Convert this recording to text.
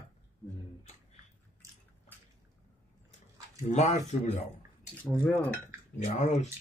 嗯。你妈吃不了。我知道。凉了。